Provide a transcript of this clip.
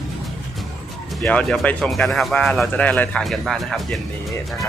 เดี๋ยวไปชมกันนะครับว่าเราจะได้อะไรทานกันบ้างนะครับ เย็นนี้นะครับ